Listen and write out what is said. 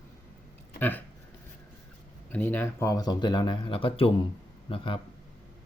อ่ะ อันนี้นะ พอผสมเสร็จแล้วนะเราก็จุ่มนะครับ